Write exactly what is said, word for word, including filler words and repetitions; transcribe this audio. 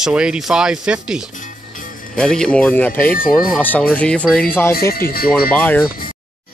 So eighty-five fifty. Gotta get more than I paid for her. I'll sell her to you for eighty-five fifty if you want to buy her.